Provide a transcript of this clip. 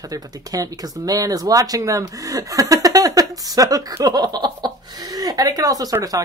other, but they can't because the man is watching them. It's so cool. And it can also sort of talk.